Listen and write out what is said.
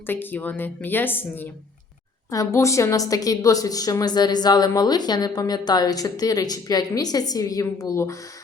Такі вони м'ясні. Був ще в нас такий досвід, що ми зарізали малих, я не пам'ятаю, 4 чи 5 місяців їм було.